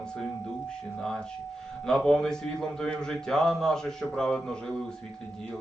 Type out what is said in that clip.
Своїм душі наші. Наповни світлом Твоїм життя наше, що праведно жили у світлі діл.